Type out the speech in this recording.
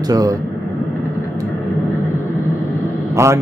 To